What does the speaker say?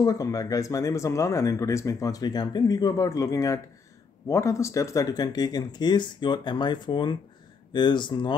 Welcome back guys, my name is Amlan and in today's Make Free campaign we go about looking at what are the steps that you can take in case your MI phone is not